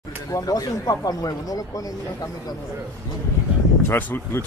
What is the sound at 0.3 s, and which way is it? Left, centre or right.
Speech, left.